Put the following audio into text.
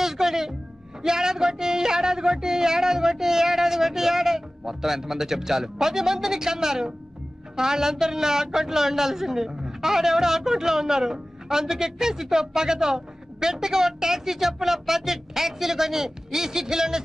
చేసుకొని ఏడాది కొట్టి ఏడాది కొట్టి ఏడాది కొట్టి ఏడాది కొట్టి ఏడాది. మొత్తం ఎంతమందో చెప్పు చాలు. 10 మందిని కన్నారు. వాళ్ళందరూ నా అకౌంట్ లో ఉండాల్సింది, ఆడెవడో అకౌంట్ లో ఉన్నారు. అందుకే కసితో పగతో బిడ్డకు ఓ ట్యాక్సీ చెప్పున 10 ట్యాక్సీలు కొని ఈ సిటీలోనే.